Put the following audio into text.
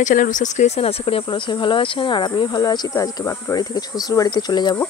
Channel Rusha's creation. আশা করি আপনারা সবাই ভালো আছেন আর আমিও ভালো আছি। তো আজকে বাপের বাড়ি থেকে শ্বশুর বাড়িতে চলে যাব।